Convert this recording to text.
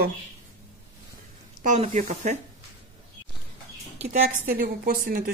Πάω να πιω καφέ. Κοιτάξτε λίγο πώς είναι το